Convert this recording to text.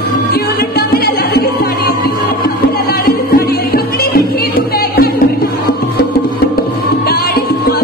जीव लुट्टा मेरा लाड़े दी साड़ी, जीव लुट्टा मेरा लाड़े दी साड़ी, खट्टी मिट्ठी तू मैं।